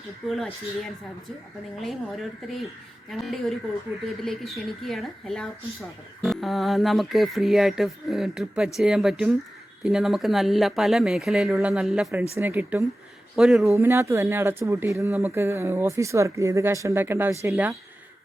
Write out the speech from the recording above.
ട്രിപ്പുകളും achieve ചെയ്യാൻ സാധിച്ചു. അപ്പോൾ നിങ്ങളെയും ഓരോരുത്തരെയും ഞങ്ങളുടെ ഈ ഒരു കൂട്ടുകെട്ടിലേക്ക് ക്ഷണിക്കുകയാണ്. എല്ലാവർക്കും സ്വാഗതം. നമുക്ക് ഫ്രീ ആയിട്ട് ട്രിപ്പ് ചെയ്യാൻ പറ്റും. പിന്നെ നമുക്ക് നല്ല പല മേഖലയിലുള്ള നല്ല ഫ്രണ്ട്സിനെ കിട്ടും. ഒരു റൂമിനകത്ത് തന്നെ അടച്ചു പൂട്ടിയിരുന്ന് നമുക്ക് ഓഫീസ് വർക്ക് ചെയ്ത് കാശുണ്ടാക്കേണ്ട ആവശ്യമില്ല.